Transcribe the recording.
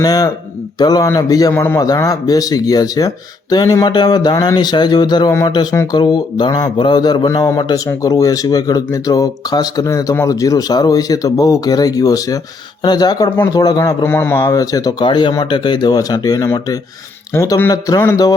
અને પહેલો અને બીજા મણમાં દાણા બેસી ગયા છે. તો એની માટે હવે દાણાની સાઇઝ વધારવા માટે શું કરવું, દાણા ભરાવદાર બનાવવા માટે શું કરવું, એ સિવાય ખેડૂત મિત્રો, ખાસ કરીને તમારું જીરું સારું હોય છે તો બહુ ઘેરાઈ ગયું હશે અને ઝાકળ પણ થોડા ઘણા પ્રમાણમાં આવે છે, તો કાળિયા માટે કઈ દવા છાંટવી, એના માટે હું તમને ત્રણ દવા.